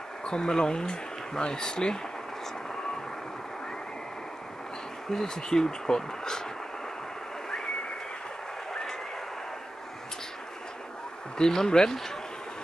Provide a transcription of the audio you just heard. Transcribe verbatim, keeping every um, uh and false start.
Come along nicely. This is a huge pod. Demon Red.